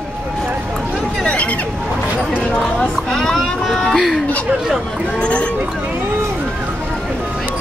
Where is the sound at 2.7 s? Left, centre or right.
Centre.